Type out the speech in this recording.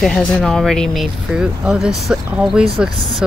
It hasn't already made fruit. Oh, this always looks so